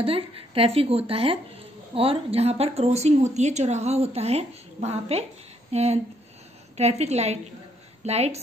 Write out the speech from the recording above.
Traffic होता है और जहाँ पर क्रॉसिंग होती है, चौराहा होता है, वहाँ पे ट्रैफिक लाइट्स।